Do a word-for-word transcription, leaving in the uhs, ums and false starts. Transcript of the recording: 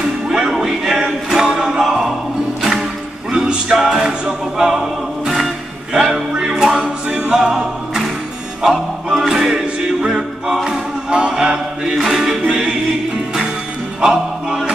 Where we can float along, blue skies up above, everyone's in love. Up a lazy river, how happy we can be. Up a